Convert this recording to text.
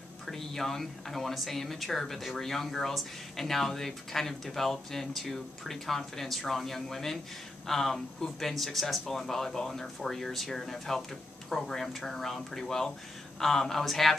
Pretty young, I don't want to say immature, but they were young girls, and now they've kind of developed into pretty confident, strong young women who've been successful in volleyball in their 4 years here and have helped a program turn around pretty well. I was happy.